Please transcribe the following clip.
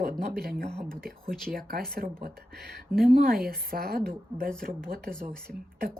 Одно біля нього буде хоч якась робота. Немає саду без роботи зовсім.